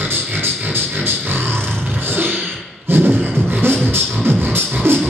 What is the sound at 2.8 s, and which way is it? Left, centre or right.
Beatboxing, right.